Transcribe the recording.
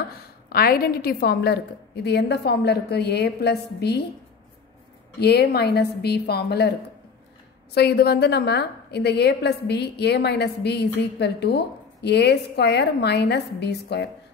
Identity ஃபார்மில் இருக்குது. இது எந்த ஃபார்மில் இருக்குது? A plus b a minus b ஃபார்மில் இருக்குது. ஸோ இது வந்து நம்ம இந்த a plus b a minus b is equal to a square minus b square.